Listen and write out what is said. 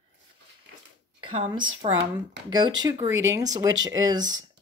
Comes from Go To Greetings, which is